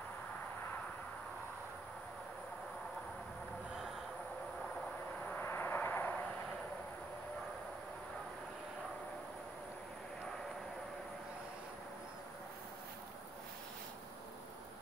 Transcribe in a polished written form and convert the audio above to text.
(no speech)